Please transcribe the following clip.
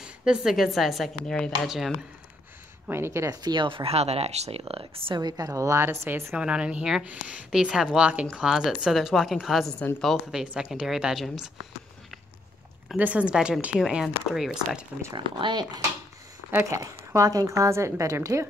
This is a good size secondary bedroom. I'm going to get a feel for how that actually looks. So we've got a lot of space going on in here. These have walk-in closets. So there's walk-in closets in both of these secondary bedrooms. This one's bedroom 2 and 3, respectively. Let me turn on the light. Okay, walk-in closet in bedroom 2.